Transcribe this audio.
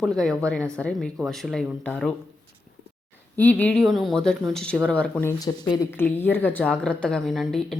సింపుల్గా ఎవరైనా సరే మీకు వశులై ఉంటారు. ఈ వీడియోను మొదటి నుంచి చివరి వరకు నేను చెప్పేది క్లియర్గా జాగ్రత్తగా వినండి.